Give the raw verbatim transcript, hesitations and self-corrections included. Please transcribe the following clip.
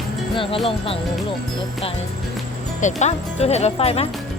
น่ะเขาลงฝั่งนู้นลูกรถไฟ เห็นปะจูเห็นรถไฟไหม?